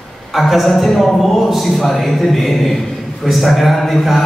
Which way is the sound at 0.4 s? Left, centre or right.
Centre.